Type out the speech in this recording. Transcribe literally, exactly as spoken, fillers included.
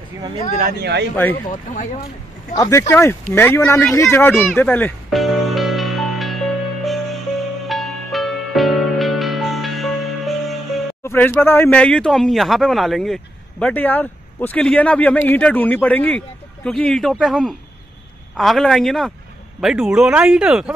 Mummy ने दिला दी है भाई। भाई अब देखते हैं भाई मैगी बनाने के लिए जगह ढूंढते पहले। तो फ्रेंड्स पता भाई मैगी तो हम यहाँ पे बना लेंगे, बट यार उसके लिए ना अभी हमें ईंटें ढूंढनी पड़ेंगी, क्योंकि ईंटों पे हम आग लगाएंगे ना भाई। ढूंढो ना ईंट।